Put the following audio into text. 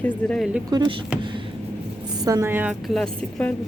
Lira 50 kuruş. Sanaya klasik var.